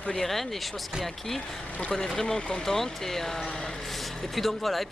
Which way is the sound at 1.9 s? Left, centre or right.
Centre.